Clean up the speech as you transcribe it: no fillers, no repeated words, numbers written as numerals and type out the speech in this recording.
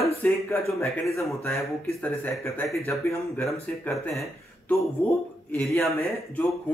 सेक का जो मैकेनिज्म होता है वो किस तरह से एक्ट करता है कि जब भी हम गर्म सेक करते हैं तो वो एरिया में जो खून